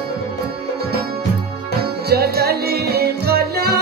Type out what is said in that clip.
جلالی.